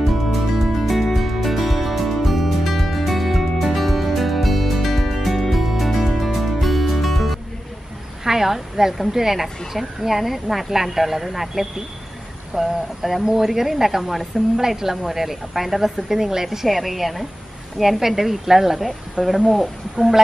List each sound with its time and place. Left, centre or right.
0.3 s music: centre
8.2 s a woman's voice: centre
16.4 s a woman's voice: centre
19.2 s speech: right
19.6 s a woman's voice: centre